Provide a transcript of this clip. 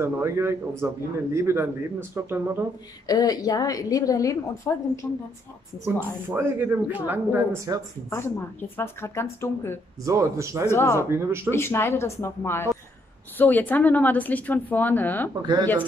Neugierig auf Sabine. Lebe dein Leben ist, glaube ich, dein Motto. Ja, lebe dein Leben und folge dem Klang deines Herzens. Und folge dem Klang deines Herzens. Warte mal, jetzt war es gerade ganz dunkel. So, das schneidet die Sabine bestimmt. Ich schneide das nochmal. So, jetzt haben wir nochmal das Licht von vorne. Okay, jetzt